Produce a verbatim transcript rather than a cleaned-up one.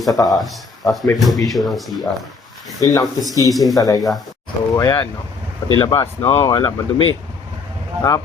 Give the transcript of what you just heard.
Sa taas. Tapos may provision ng C R. Yun lang, kiskisin talaga. So, ayan, no. Pati labas, no? Wala, madumi. Tapos,